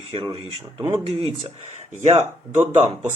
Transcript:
Хірургічно. Тому дивіться, я додам.